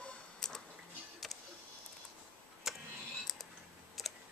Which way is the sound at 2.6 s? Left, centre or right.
Centre.